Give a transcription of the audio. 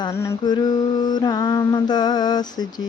دھن گرو رام داس جی۔